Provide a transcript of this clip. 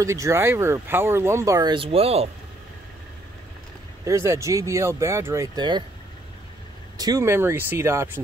The driver, power lumbar as well. There's that JBL badge right there. Two memory seat options.